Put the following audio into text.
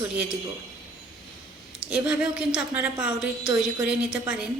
ছড়িয়ে দিব। এভাবেও কিন্তু আপনারা পাউরুটি তৈরি করে নিতে পারেন।